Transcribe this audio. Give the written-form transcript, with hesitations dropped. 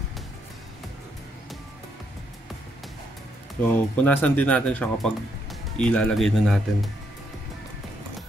So, punasan din natin siya kapag ilalagay na natin.